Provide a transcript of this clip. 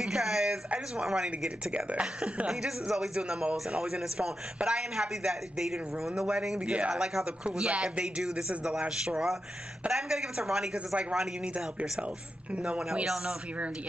Because I just want Ronnie to get it together. He just is always doing the most and always in his phone. But I am happy that they didn't ruin the wedding because I like how the crew was like, if they do, this is the last straw. But I'm going to give it to Ronnie because it's like, Ronnie, you need to help yourself. No one else. We don't know if he ruined it.